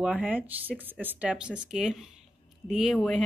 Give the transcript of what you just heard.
हुआ है, 6 स्टेप्स इसके दिए हुए हैं।